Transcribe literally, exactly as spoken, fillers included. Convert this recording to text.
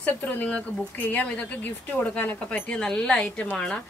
WhatsApp through നിങ്ങൾക്ക് book ചെയ്യാം. ഇതൊക്കെ ഗിഫ്റ്റ് കൊടുക്കാനൊക്കെ പറ്റിയ നല്ല ഐറ്റമാണ്.